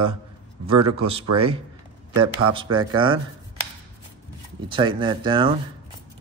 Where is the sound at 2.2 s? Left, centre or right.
Right.